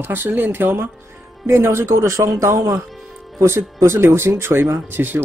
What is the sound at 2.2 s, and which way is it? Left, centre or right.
Speech, right.